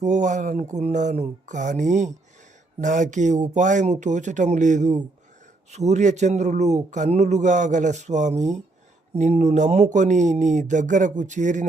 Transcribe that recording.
పోవాలనుకున్నాను. కానీ నాకే ఉపాయము తోచటం లేదు. సూర్యచంద్రులు కన్నులుగా గల స్వామి, నిన్ను నమ్ముకొని నీ దగ్గరకు చేరిన.